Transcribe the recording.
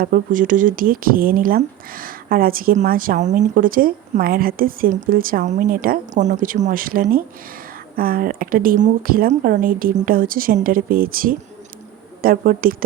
তারপর পুজো টুজো দিয়ে খেয়ে নিলাম। আর আজকে মা চাউমিন করেছে, মায়ের হাতে সিম্পল চাউমিন, এটা কোনো কিছু মশলা নেই। আর একটা ডিমও খেলাম, কারণ এই ডিমটা হচ্ছে সেন্টারে পেয়েছি। তারপর দেখতে।